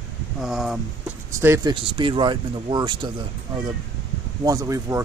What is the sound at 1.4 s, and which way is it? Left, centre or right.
Speech, centre.